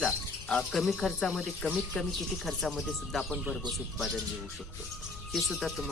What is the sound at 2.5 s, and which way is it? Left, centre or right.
Speech, centre.